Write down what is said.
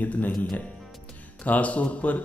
नहीं है। खासतौर पर।